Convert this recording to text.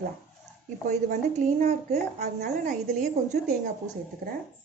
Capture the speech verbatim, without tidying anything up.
இப்போ இது வந்து க்ளீனாக இருக்குது, அதனால நான் இதுலேயே கொஞ்சம் தேங்காய் பூ சேர்த்துக்கிறேன்.